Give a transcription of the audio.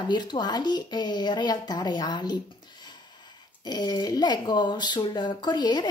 Virtuali e realtà reali. Leggo sul Corriere.